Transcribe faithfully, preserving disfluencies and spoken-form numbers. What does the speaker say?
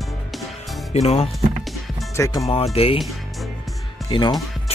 You know, take them all day, you know.